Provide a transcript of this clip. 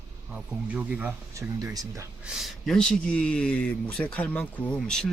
공조기가 적용되어 있습니다. 연식이 무색할 만큼.